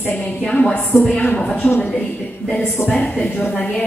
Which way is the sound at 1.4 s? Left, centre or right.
Left.